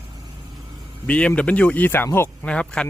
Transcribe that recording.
BMW E36 นะครับคัน